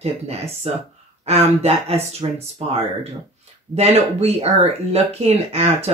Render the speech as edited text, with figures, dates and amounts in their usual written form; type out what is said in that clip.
Deceptiveness that has transpired. Then we are looking at